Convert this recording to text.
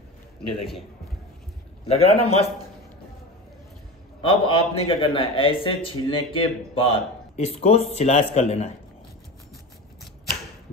ये देखिए, लग रहा है ना मस्त। अब आपने क्या करना है, ऐसे छीलने के बाद इसको स्लाइस कर लेना है।